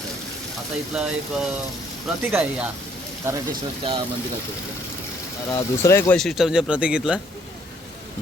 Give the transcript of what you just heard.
असं इथलं एक प्रतीक आहे या करंटेश्वरच्या मंदिराचं. तर दुसरं एक वैशिष्ट्य म्हणजे प्रतीक इथलं.